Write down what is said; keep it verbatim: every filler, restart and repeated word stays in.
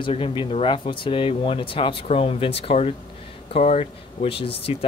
Are going to be in the raffle today. One, a Topps Chrome Vince Carter card, which is two thousand.